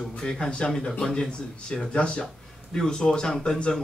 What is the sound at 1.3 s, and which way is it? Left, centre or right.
A man's voice, left.